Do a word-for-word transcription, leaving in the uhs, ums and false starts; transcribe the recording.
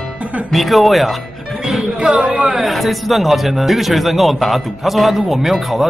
你各位啊，你各位，这次段考前呢，有一个学生跟我打赌，他说他如果没有考到。